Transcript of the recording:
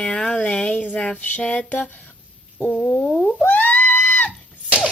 Lej zawsze do.